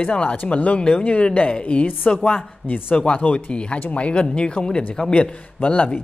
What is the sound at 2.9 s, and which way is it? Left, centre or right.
A woman's voice, left.